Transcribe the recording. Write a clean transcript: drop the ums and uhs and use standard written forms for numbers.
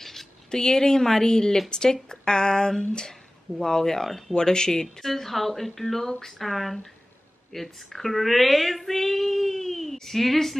तो ये रही हमारी lipstick and wow यार, what a shade. This is how it looks and it's crazy, seriously.